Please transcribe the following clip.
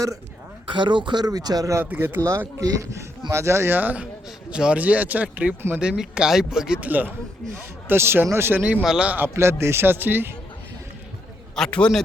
तर खरोखर विचारात घेतला की माझ्या ह्या जॉर्जियाच्या ट्रिपमध्ये मी काय बघितलं, तर क्षणोक्षणी मला आपल्या देशाची आठवण येते.